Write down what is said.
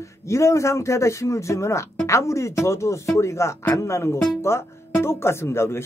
이런 상태에다 힘을 주면 아무리 줘도 소리가 안 나는 것과 똑같습니다. 우리가.